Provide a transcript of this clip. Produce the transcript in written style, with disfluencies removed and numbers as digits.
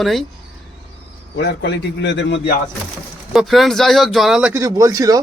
নেই। ওটার কোয়ালিটিগুলো এদের মধ্যে আছে। তো ফ্রেন্ডস যাই হোক, জয়নালদা কিছু বলছিল।